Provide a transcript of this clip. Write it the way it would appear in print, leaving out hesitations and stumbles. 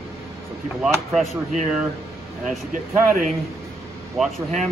So keep a lot of pressure here, and as you get cutting, watch your hand.